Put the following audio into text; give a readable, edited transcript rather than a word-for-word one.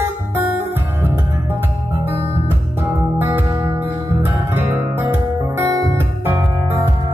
(no speech)